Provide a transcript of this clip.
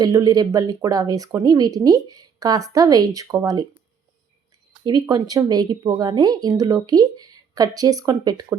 వెల్లుల్లి రెబ్బల్ని కూడా వేసుకొని వీటిని కాస్త వేయించుకోవాలి. ఇవి కొంచెం వేగిపోగానే ఇందులోకి కట్ చేసుకొని పెట్టుకున్న.